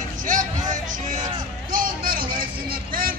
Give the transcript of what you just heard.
Championships, gold medalist in the Grand